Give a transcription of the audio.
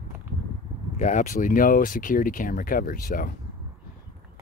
Got absolutely no security camera coverage, so.